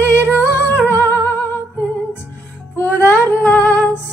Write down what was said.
Rapids for that last.